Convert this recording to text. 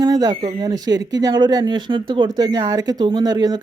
ഇതാക്കും. ഞാൻ ശരിക്കും ഞങ്ങളൊരു അന്വേഷണം എടുത്ത് കൊടുത്തു കഴിഞ്ഞാൽ ആരൊക്കെ തൂങ്ങുന്നറിയുമെന്ന്.